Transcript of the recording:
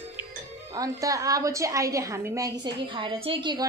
अन्त अब चाहिँ अहिले हामी म्यागी स्यागी खाएर चाहिँ के।